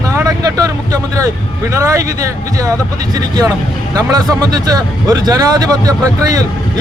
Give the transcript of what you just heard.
നാണം കെട്ട ഒരു മുഖ്യമന്ത്രിയായി പിണറായി വിജയൻ അധപ്പതിച്ചിരിക്കുകയാണ്. നമ്മളെ സംബന്ധിച്ച് ഒരു ജനാധിപത്യ പ്രക്രിയയിൽ